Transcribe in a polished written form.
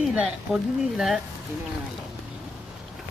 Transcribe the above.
นี่แหละ คนที่นี่แหละ ที่น่า